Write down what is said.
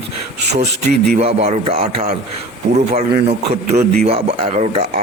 ষষ্ঠী দিবা 12টা 28, পূর্ব ফাল্গুনী নক্ষত্র দিবা 11টা।